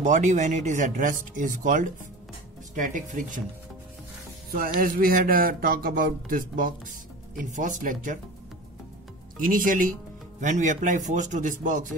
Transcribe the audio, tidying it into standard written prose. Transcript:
Body when it is at rest is called static friction. So as we had a talk about this box in first lecture, initially when we apply force to this box,